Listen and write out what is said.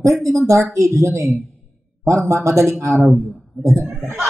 Pero hindi man dark age yun eh. Parang madaling araw yun.